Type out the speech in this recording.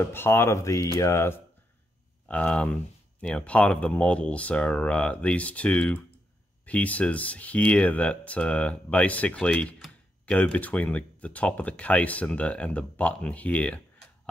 Part of the part of the models are these two pieces here that basically go between the top of the case and the button here.